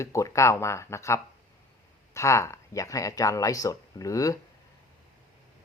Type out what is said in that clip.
กด 9 มานะครับ ถ้าอยากให้อาจารย์ไลฟ์สดหรือ